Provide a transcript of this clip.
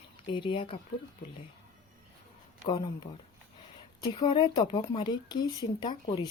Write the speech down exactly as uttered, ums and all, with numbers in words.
এৰীয়া কাপোৰ বোলে। ক নম্বৰ, তীখৰে তভক মাৰি কি চিন্তা কৰিছিল?